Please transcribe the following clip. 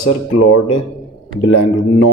Claude Blanc.